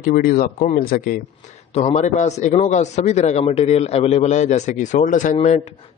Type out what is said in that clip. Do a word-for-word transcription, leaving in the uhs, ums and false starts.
की वीडियोस आपको मिल सके। तो हमारे पास इग्नू का सभी तरह का मटेरियल अवेलेबल है, जैसे कि सोल्ड असाइनमेंट।